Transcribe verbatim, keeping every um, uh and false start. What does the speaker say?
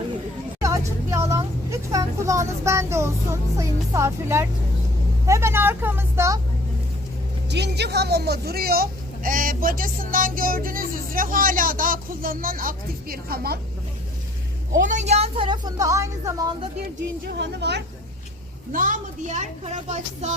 Açık bir alan. Lütfen kulağınız bende olsun sayın misafirler. Hemen arkamızda Cinci Hamamı duruyor. Ee, bacasından gördüğünüz üzere hala daha kullanılan aktif bir hamam. Onun yan tarafında aynı zamanda bir cinci hanı var. Namı diğer Karabaş.